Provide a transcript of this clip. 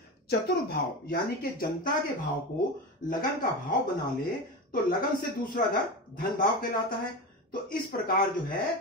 चतुर्थ भाव यानी कि जनता के भाव को लगन का भाव बना ले तो लगन से दूसरा घर धन भाव कहलाता है। तो इस प्रकार जो है।